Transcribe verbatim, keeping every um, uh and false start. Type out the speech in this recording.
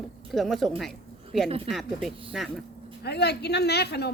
เครื่องมาส่งให้เปลี่ยนอาบอยู่ปิน้ำนะ ให้เอื้อยกินน้ำแหน่ขนม